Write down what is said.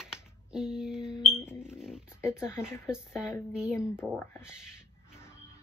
And it's 100% vegan brush.